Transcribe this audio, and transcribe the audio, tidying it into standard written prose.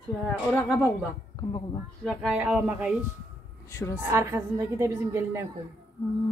Ora Kabakulak. Kabakulak. Şura Alama Kayış. Şurası. Arkasındaki de bizim gelinden koyu.